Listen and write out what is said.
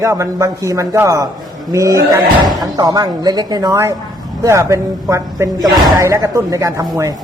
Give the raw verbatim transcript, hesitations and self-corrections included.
ก็มันบางทีมันก็มีการแข่งขันต่อมั่งเล็กๆน้อยๆเพื่อเป็นเป็นกำลังใจและกระตุ้นในการทำมวย